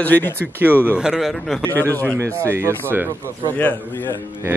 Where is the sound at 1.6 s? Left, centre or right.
Left.